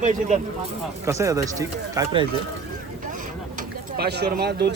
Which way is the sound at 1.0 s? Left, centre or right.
Centre.